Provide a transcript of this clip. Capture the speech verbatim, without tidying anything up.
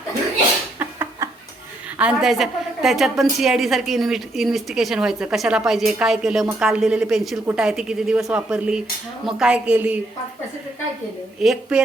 आणि त्याच्या त्याच्यात पण C I D सारखी इन्व्हेस्ट इन्व्हेस्टिगेशन व्हायचं, कशाला पाहिजे, काय केलं, मग काल दिलेली पेन्सिल कुठं आहे, ती किती दिवस वापरली, मग काय केली. पाच पैशाचं काय केलं? एक पेन.